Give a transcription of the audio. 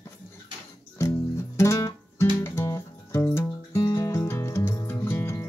(no speech)